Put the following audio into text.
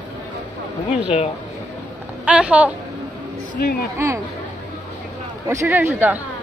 我不是谁啊？爱好。是吗？嗯，我是认识的。